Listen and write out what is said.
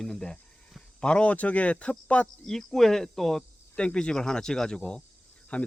있는데 바로 저게 텃밭 입구에 또 땡비집을 하나 지어가지고 합니다.